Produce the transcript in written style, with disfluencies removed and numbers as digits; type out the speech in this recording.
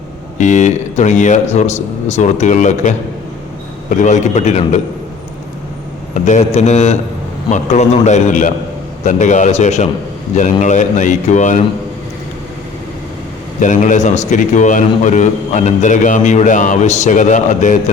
ഈ തുടങ്ങിയ സൂറത്തുകളിലൊക്കെ പ്രതിപാദിക്കപ്പെട്ടിട്ടുണ്ട്. അദ്ദേഹത്തിന് മക്കളൊന്നും ഉണ്ടായിരുന്നില്ല. തന്റെ കാലശേഷം ജനങ്ങളെ നയിക്കുവാനും ജനങ്ങളെ സംസ്കരിക്കുവാനും ഒരു അനന്തരഗാമിയുടെ ആവശ്യകത അദ്ദേഹത്തിന്.